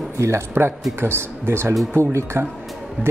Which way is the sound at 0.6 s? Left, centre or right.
Right.